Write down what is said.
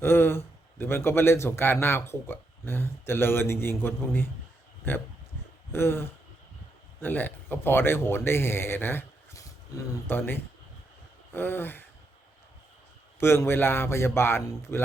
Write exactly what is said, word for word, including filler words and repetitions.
เออ เดี๋ยวมันก็มาเล่นสงกรานต์หน้าคุกอะนะเจริญจริงๆคนพวกนี้ นะครับ เออ นั่นแหละ ก็พอได้โหนได้แห่นะ อืม ตอนนี้ เออ เปลืองเวลาพยาบาลเวลา